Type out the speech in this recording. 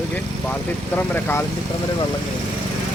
Okay, പാലത്തിൽ ഇത്രം വരെ, കാലിന്റെ ഇത്രം വരെ വെള്ളം കയറി.